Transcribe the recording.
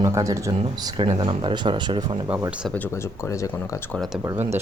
কাজের জন্য স্ক্রিনে দেওয়া নাম্বারে সরাসরি ফোনে বা হোয়াটসঅ্যাপে যোগাযোগ করে যে কোনো কাজ করাতে পারবেন।